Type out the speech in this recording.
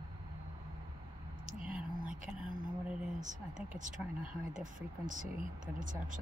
Yeah, I don't like it. I don't know what it is. I think it's trying to hide the frequency that it's actually.